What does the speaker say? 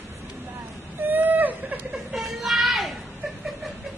Lie.